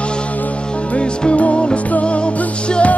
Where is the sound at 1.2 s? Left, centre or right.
Left.